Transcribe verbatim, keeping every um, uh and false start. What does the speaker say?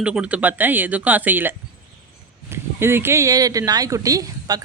கொடுத்து பார்த்தேன், எதுக்கும் அசையலை. இதுக்கே ஏழு எட்டு நாய்க்குட்டி பக்க.